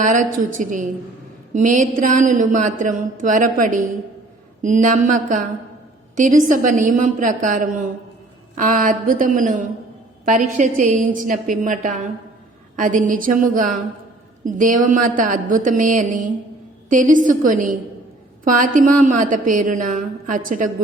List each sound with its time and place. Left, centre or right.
0.0 s a woman's voice: right